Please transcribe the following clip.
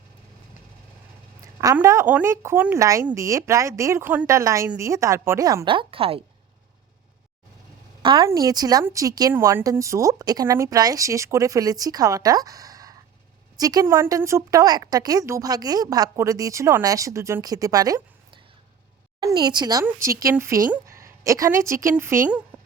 আমরা অনেকক্ষণ লাইন দিয়ে, প্রায় 1.5 ঘন্টা লাইন দিয়ে তারপরে আমরা খাই। আর নিয়েছিলাম chicken wanton soup. এখানে আমি প্রায় শেষ করে ফেলেছি খাওয়াটা। চিকেন ওয়ান্টন স্যুপটাও একটাকে দুভাগে ভাগ করে দিয়েছিল, অনায়াসে দুজন খেতে পারে। আর নিয়েছিলাম চিকেন ফিং। এখানে চিকেন ফিং।